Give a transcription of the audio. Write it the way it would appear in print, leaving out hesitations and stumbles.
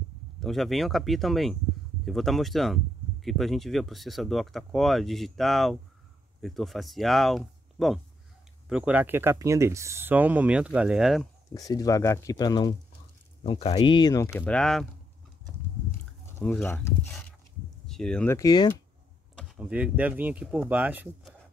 Então já vem a capinha também. Eu vou estar mostrando aqui pra gente ver o processador octa-core, digital, leitor facial. Bom, procurar aqui a capinha dele. Só um momento, galera. Tem que ser devagar aqui para não cair, não quebrar. Vamos lá. Tirando aqui. Vamos ver, deve vir aqui por baixo.